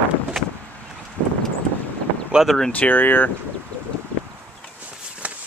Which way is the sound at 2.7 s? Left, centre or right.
Left.